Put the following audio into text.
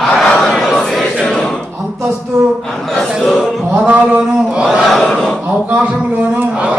అంతస్తు, హోదాలోను, అవకాశంలోను.